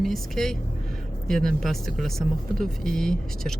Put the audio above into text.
Miejskiej. Jeden pas tylko dla samochodów i ścieżka.